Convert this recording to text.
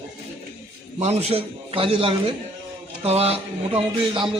মানুষের কাজে লাগবে। তারা মোটামুটি আমরা।